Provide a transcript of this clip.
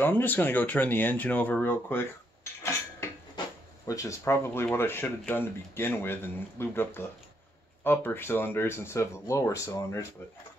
I'm just going to go turn the engine over real quick, which is probably what I should have done to begin with and lubed up the upper cylinders instead of the lower cylinders, but